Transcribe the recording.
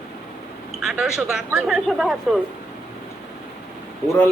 1872। 1872। Oral.